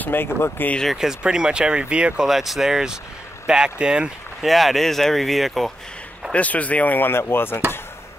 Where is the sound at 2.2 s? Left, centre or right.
Centre.